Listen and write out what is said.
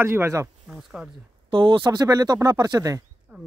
जी भाई साहब। नमस्कार जी। तो सबसे पहले तो अपना परिचय दें।